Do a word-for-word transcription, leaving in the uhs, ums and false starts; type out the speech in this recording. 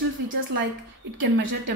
Features like it can measure